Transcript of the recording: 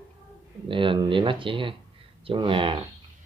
Đây là như nó chỉ chung là.